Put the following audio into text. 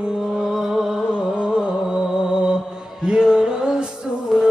Ya Rasul.